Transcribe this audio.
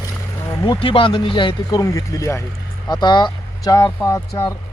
मोठी बांधणी जी आहे ती करून घेतलेली आहे. आता 4 5 4.